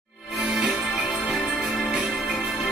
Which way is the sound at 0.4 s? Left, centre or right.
Centre.